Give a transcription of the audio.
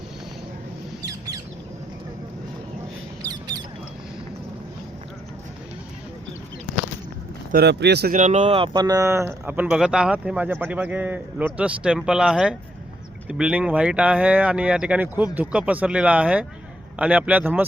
तर प्रिय सज्जनांनो, आपण बघत आहात, हे माझ्या पाठीमागे लोटस टेम्पल आहे. ती बिल्डिंग व्हाईट आहे आणि या ठिकाणी खूप धुकं पसरलेलं आहे आणि आपल्या धम्म.